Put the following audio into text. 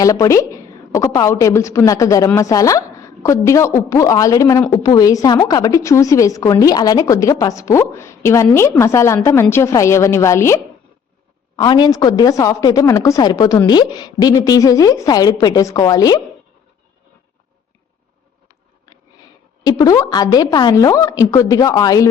పొడి, ఒక పావు టేబుల్ స్పూన్ దాకా గరం మసాలా, కొద్దిగా ఉప్పు, ఆల్రెడీ మనం ఉప్పు వేసాము కాబట్టి చూసి వేసుకోండి. అలానే కొద్దిగా పసుపు. ఇవన్నీ మసాలా అంతా మంచిగా ఫ్రై అవ్వనివ్వాలి. ఆనియన్స్ కొద్దిగా సాఫ్ట్ అయితే మనకు సరిపోతుంది. దీన్ని తీసేసి సైడ్కి పెట్టేసుకోవాలి. ఇప్పుడు అదే ప్యాన్లో ఇంకొద్దిగా ఆయిల్.